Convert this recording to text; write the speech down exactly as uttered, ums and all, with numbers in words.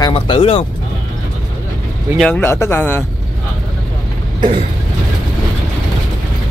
Hàng Mặt Tử đúng không? Nguyên nhân đỡ tất à.